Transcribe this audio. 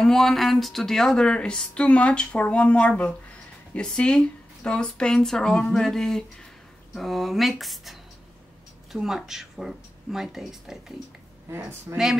From one end to the other is too much for one marble. You see, those paints are already mixed too much for my taste, I think. Yes, maybe.